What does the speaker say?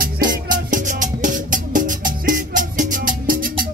Ciclón, ciclón. Ciclón, ciclón.